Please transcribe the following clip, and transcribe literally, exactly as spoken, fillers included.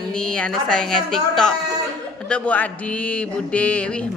Ini ane saya nge TikTok. Ada Bu Adi, Bude, wih.